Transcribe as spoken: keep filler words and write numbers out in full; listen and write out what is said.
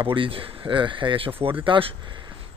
Így helyes a fordítás.